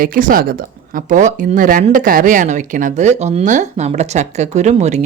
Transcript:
സ്വാഗതം. അപ്പോൾ ഇന്ന് രണ്ട് കറിയാണ് വെക്കണത്. ഒന്ന് നമ്മുടെ ചക്കക്കുരു മുരിങ്ങ.